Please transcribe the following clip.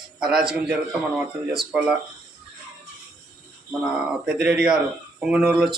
అరాచకం జరుగుతూ మనం అర్థం చేసుకోవాలా. మన పెద్దిరెడ్డి గారు పుంగనూరులో.